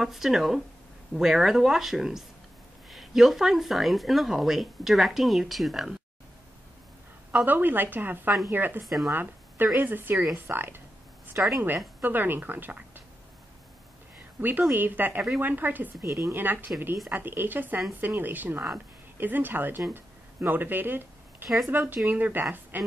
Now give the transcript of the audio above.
Wants to know, where are the washrooms? You'll find signs in the hallway directing you to them. Although we like to have fun here at the SimLab, there is a serious side, starting with the learning contract. We believe that everyone participating in activities at the HSN Simulation Lab is intelligent, motivated, cares about doing their best, and